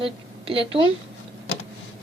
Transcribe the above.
Плиту.